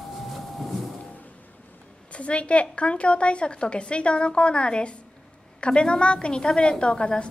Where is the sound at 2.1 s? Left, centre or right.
Left.